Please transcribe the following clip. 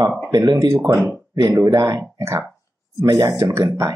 เป็นเรื่องที่ทุกคนเรียนรู้ได้นะครับ ไม่ยากจนเกินไป